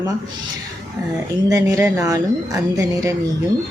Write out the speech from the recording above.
இந்த நிற நானும் அந்த நிற நீயும்.